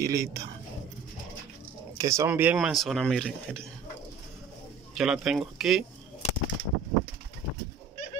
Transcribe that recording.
Que son bien manzonas, miren, miren. Yo la tengo aquí.